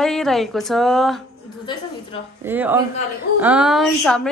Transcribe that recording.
रहेको छ। धुँदैछ भित्र। ए। हाम्रो।